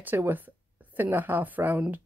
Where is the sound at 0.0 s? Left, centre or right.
Right.